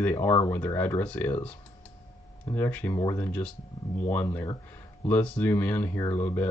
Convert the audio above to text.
They are, what their address is. And there's actually more than just one there. Let's zoom in here a little bit.